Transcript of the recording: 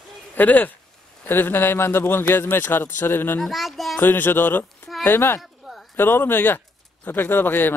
Elif. Elif'le Eymen de bugün gezmeye çıkardık dışarı evin önüne. Köyün içe doğru. Eymen. Gel oğlum ya gel. Köpeklere bak Eymen.